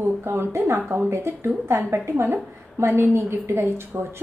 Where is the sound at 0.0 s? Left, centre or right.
Right.